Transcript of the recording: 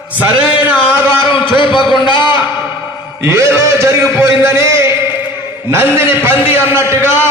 సరైన ఆధారం చూపకుండా ఏదో జరిగిపోయిందని నందిని పంది అన్నట్టుగా.